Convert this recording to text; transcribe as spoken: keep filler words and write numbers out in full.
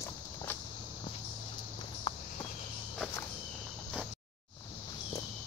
(no speech)